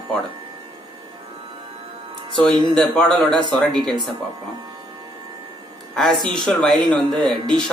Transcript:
பாடல். ஸோ இந்த பாடலோட சொர டீட்டெயில்ஸை பார்ப்போம். As usual violin வந்து டி.